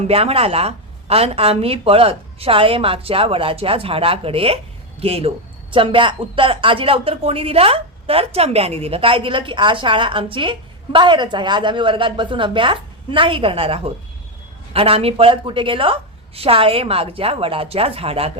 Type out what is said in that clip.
चंब्या म्हणाला आणि आम्ही पळत शाळेमागच्या वडाच्या झाडाकडे गेलो. चंब्या उत्तर, आजीला उत्तर कोणी दिलं? तर चंब्याने दिलं. काय दिलं? की आज शाळा आमची बाहेरच आहे, आज आम्ही वर्गात बसून अभ्यास नाही करणार आहोत. आणि आम्ही पळत कुठे गेलो? शाळेमागच्या वडाच्या झाडाकडे.